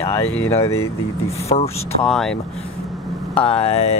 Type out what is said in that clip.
The first time I